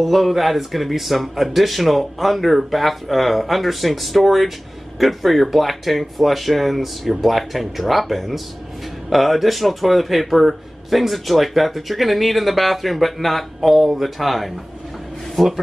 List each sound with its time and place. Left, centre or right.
0.0 s a man's voice: centre